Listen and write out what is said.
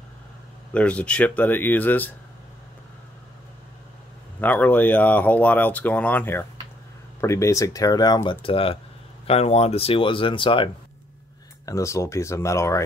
There's the chip that it uses. Not really a whole lot else going on here. Pretty basic teardown, but kind of wanted to see what was inside. And this little piece of metal right